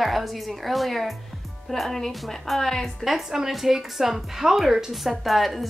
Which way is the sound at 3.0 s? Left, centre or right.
Centre.